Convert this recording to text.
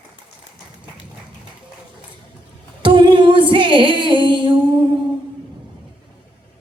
तुम मुझे यूं।